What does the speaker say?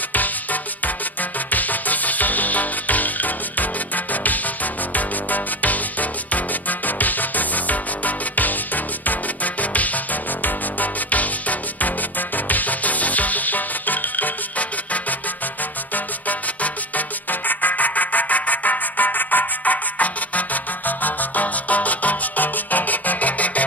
(no speech)